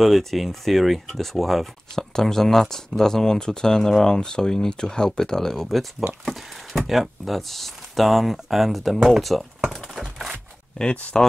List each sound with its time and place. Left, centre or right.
0.0 s speech: centre
10.8 s speech: left